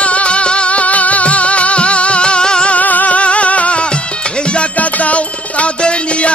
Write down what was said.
এই যাকাত দাও তাদের নিয়া।